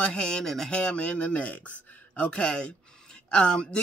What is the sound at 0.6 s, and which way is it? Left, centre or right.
Speech, left.